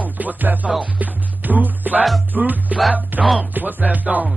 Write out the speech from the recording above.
What's that song? Boot, slap, boot, slap, dong. What's that song?